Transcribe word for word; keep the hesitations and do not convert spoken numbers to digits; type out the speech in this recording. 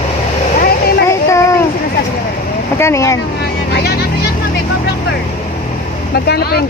Ah, ito yung maliit. Ay, ito. Ito yung sinasabi niya maliit. Magkano yan? Ayan, ano yan, ma'am? Cobra bird. Magkano po yung